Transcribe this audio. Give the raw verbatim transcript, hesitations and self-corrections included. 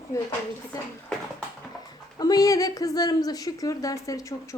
Gitmiyor tabii ki de. Ama yine de kızlarımıza şükür dersleri çok çok.